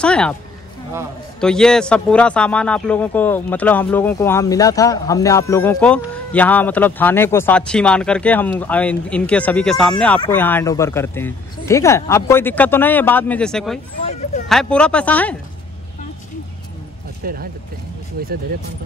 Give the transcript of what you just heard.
हैं आप? तो ये सब पूरा सामान आप लोगों को मतलब हम लोगों को वहाँ मिला था, हमने आप लोगों को यहाँ मतलब थाने को साक्षी मान करके हम इनके सभी के सामने आपको यहाँ हैंड ओवर करते हैं, ठीक है। अब कोई दिक्कत तो नहीं है बाद में, जैसे कोई है? पूरा पैसा है? वैसे।